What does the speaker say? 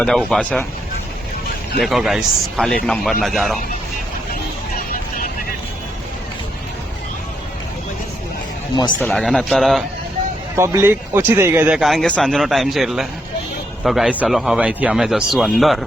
બધા ઊભા છે. દેખો ગાઈસ, ખાલી એક નંબર નજારો, મસ્ત લાગે. અને અત્યારે પબ્લિક ઓછી થઈ ગઈ છે, કારણ કે સાંજનો ટાઈમ છે એટલે. તો ગાઈસ, ચલો હવે અહીંથી અમે જશું અંદર.